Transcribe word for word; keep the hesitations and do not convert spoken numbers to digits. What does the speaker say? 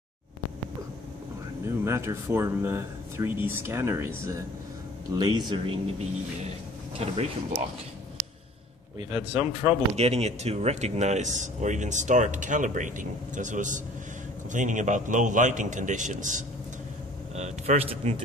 Our new Matterform uh, three D scanner is uh, lasering the uh, calibration block. We've had some trouble getting it to recognize or even start calibrating because it was complaining about low lighting conditions. Uh, at first it didn't